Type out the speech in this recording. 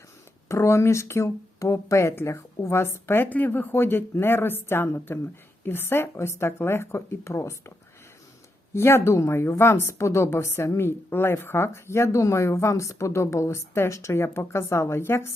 проміжків по петлях. У вас петлі виходять не розтягнутими. І все ось так легко і просто. Я думаю, вам сподобався мій лайфхак. Я думаю, вам сподобалось те, що я показала, як